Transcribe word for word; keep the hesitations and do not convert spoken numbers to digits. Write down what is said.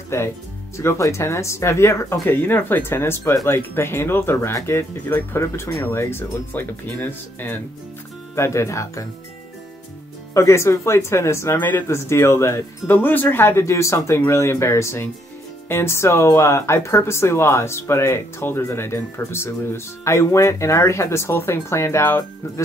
Birthday to go play tennis. Have you ever, okay, you never played tennis, but like the handle of the racket, if you like put it between your legs, it looks like a penis, and that did happen. Okay, so we played tennis, and I made it this deal that the loser had to do something really embarrassing. And so uh, I purposely lost, but I told her that I didn't purposely lose. I went and I already had this whole thing planned out.